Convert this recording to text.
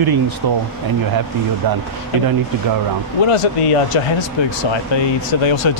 Install and you're happy, you're done. You don't need to go around. When I was at the Johannesburg site, they said they also